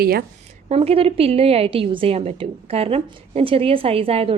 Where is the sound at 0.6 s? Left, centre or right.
Right.